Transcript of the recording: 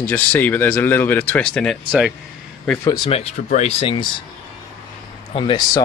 Just see, but there's a little bit of twist in it, so we've put some extra bracings on this side.